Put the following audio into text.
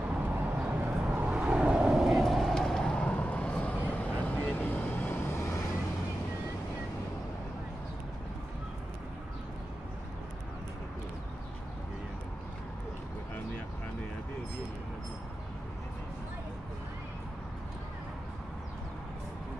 Anu ya.